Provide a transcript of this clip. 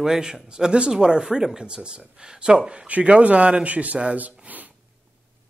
And this is what our freedom consists in. So she goes on and she says,